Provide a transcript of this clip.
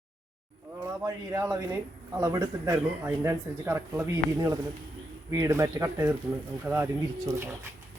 നമ്മൾ ആ വഴിയിലെ അളവിന് അളവെടുത്തിട്ടുണ്ടായിരുന്നു. അതിന്റെ അനുസരിച്ച് കറക്റ്റുള്ള വീതി നീളത്തിന് വീട് മാറ്റ് കട്ട് ചെയ്തെടുത്തുന്നത്. നമുക്കത് ആദ്യം വിരിച്ചു കൊടുക്കണം.